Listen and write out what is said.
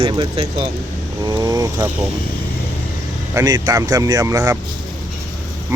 ให้เพิ่นใส่ซอง โอ้ครับผม อันนี้ตามธรรมเนียมนะครับ